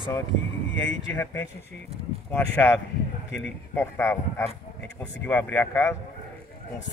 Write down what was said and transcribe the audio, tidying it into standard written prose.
Aqui, e aí de repente a gente, com a chave que ele portava, a gente conseguiu abrir a casa com os